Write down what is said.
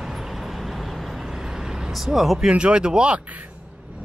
So I hope you enjoyed the walk.